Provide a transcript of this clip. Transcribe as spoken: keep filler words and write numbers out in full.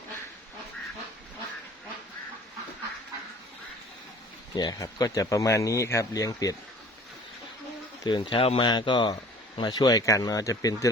เนี่ยครับก็จะประมาณนี้ครับเลี้ยงเป็ด ตื่นเช้ามาก็มาช่วยกันเนาะจะเป็น